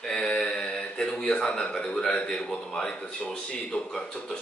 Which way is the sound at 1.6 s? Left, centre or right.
Left.